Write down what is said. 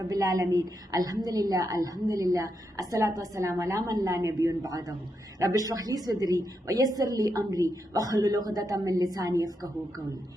റബ്ബിൽ ആലമീൻ. അൽഹംദുലില്ലാ, അൽഹംദുലില്ലാ, അസ്സലാത്തു വസ്സലാമു അലാ മൻ ലാ നബിയുൻ ബഅദഹു. റബ്ബി ഇശ്റഹ് ലീ സദ്രി വയസ്സിർ ലീ അംരി വഹ്ലുൽ ഉഖ്ദതം മിൻ ലിസാനി യഫ്ഖഹു ഖൗലി.